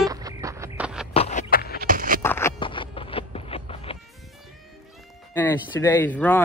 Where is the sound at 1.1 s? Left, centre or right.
Centre.